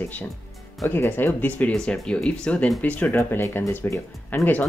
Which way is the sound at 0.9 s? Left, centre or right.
Left.